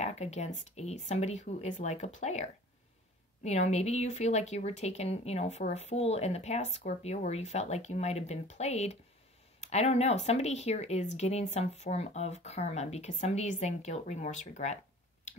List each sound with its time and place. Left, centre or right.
0.0 s a sound: left
0.7 s speech: left
3.4 s speech: left